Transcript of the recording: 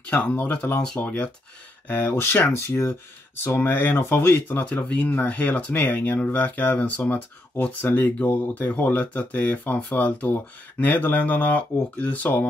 Kan av detta landslaget. Och känns ju som en av favoriterna till att vinna hela turneringen, och det verkar även som att oddsen ligger åt det hållet, att det är framförallt då Nederländerna och USA.